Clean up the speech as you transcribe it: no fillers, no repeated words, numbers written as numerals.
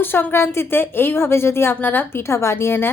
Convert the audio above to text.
সংক্রান্তিতে এইভাবে যদি আপনারা পিঠা বানিয়ে নেন।